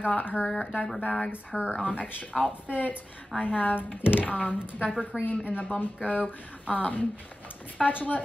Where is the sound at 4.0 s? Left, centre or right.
Left.